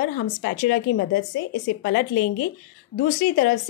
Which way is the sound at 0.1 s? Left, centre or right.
Left.